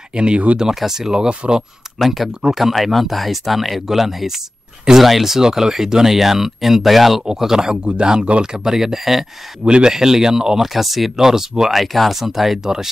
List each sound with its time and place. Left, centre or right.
0.1 s speech: right
0.7 s speech: centre
2.0 s speech: centre
11.8 s speech: centre